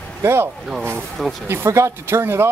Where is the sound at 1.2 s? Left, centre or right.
Centre.